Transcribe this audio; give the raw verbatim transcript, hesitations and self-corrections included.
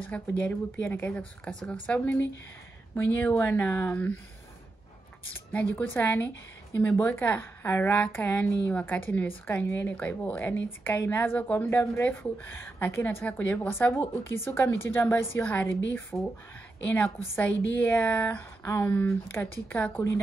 Nataka kujaribu pia nikaweza kusukasuka kwa sababu mimi mwenyewe huwa na najikuta yani nimeboeka haraka yani wakati nimesuka nywele. Kwa hivyo yani sikai nazo kwa muda mrefu, lakini nataka kujaribu kwa sababu ukisuka mitindo ambayo sio haribifu inakusaidia um, katika kulinda.